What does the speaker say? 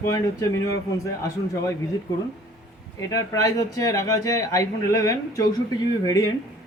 Point হচ্ছে minimum ফোনসে, আসুন সবাই ভিজিট করুন। এটার প্রাইস হচ্ছে রাখা আছে iPhone 11 64 GB variant.